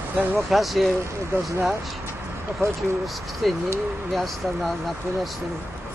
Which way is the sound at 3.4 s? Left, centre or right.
Centre.